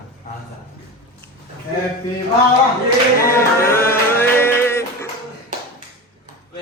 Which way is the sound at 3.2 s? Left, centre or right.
Centre.